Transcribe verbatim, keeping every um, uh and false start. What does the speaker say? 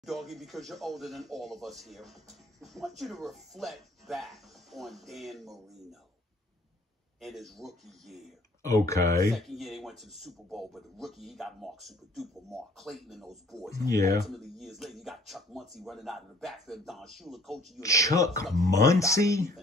Doggy, because you're older than all of us here, I want you to reflect back on Dan Marino and his rookie year. Okay. Second year they went to the Super Bowl, but the rookie, he got Mark Super Duper, Mark Clayton and those boys. Yeah. Ultimately, years later, you got Chuck Muncie running out of the backfield, Don Shula coaching you. Chuck Muncie?